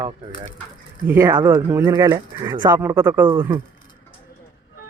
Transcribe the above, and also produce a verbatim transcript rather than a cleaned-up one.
ಏ ಅದು ಮುಂದಿನ ಗಾಲೆ ಸಾಫ್ ಮಾಡ್ಕೊತಕ್ಕದು.